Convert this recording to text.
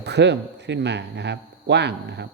เพิ่มขึ้นมานะครับ กว้างนะครับ